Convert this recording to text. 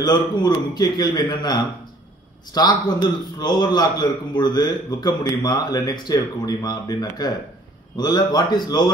எல்லோருக்கும் ஒரு முக்கிய கேள்வி என்னன்னா, ஸ்டாக் வந்து லோவர் லாக்ல இருக்கும் பொழுது விற்க முடியுமா இல்லை நெக்ஸ்ட் டே விற்க முடியுமா அப்படின்னாக்க, முதல்ல what is lower